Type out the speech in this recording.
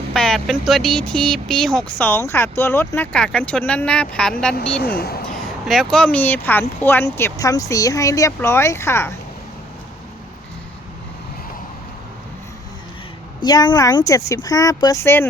8 เป็นตัว DT ปี 62 ค่ะ ตัวรถหน้ากากกันชนด้านหน้าผานดันดิน แล้วก็มีผานพวนเก็บทำสีให้เรียบร้อยค่ะ ยางหลัง 75%